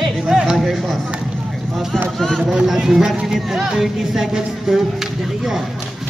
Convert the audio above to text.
Rebound by Hermosa. Hermosa, chopping the ball, last 1 minute and 30 seconds to De Leon.